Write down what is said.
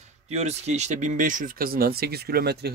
Diyoruz ki işte 1500 kazınan 8 kilometre.